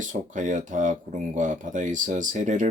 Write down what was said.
속하여 다 구름과 바다에서 세례를.